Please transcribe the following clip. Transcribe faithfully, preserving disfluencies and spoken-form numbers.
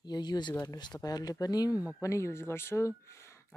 यो युज गर्नुहोस् तपाईँहरूले पनि, म पनि युज गर्छु।